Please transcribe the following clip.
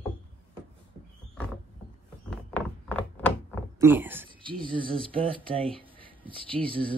Yes. It's Jesus' birthday. It's Jesus'